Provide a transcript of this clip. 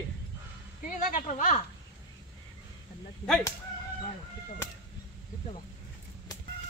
கீழே தான் கட்டுறவா? கிட்ட வா, கிட்ட வா.